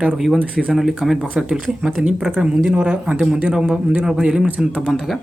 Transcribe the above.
ಯಾರು ಈ ಒಂದು ಸೀಸನಲ್ಲಿ? ಕಮೆಂಟ್ ಬಾಕ್ಸಲ್ಲಿ ತಿಳಿಸಿ. ಮತ್ತು ನಿಮ್ಮ ಪ್ರಕಾರ ಮುಂದಿನ ವಾರ, ಅಂದರೆ ಮುಂದಿನ ವಾರ ಬಂದು ಎಲಿಮಿನೇಷನ್ ಅಂತ ಬಂದಾಗ.